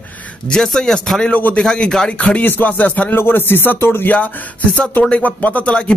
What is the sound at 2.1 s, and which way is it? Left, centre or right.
Speech, left.